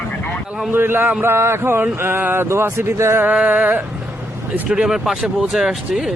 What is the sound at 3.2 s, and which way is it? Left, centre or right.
Speech, right.